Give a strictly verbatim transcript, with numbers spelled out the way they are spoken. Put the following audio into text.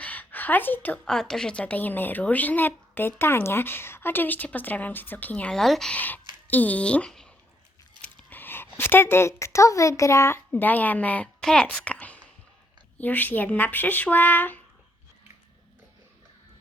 Chodzi tu o to, że zadajemy różne pytania. Oczywiście pozdrawiam cię, Cukinia LOL. I wtedy kto wygra, dajemy precka. Już jedna przyszła.